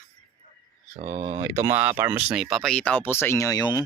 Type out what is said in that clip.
So ito mga farmers na ipapakita ko po sa inyo yung